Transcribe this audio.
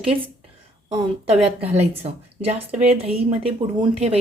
लगेच तव्यात घालायचं. जास्त वेळ दहीमध्ये बुडवून ठेवायचं.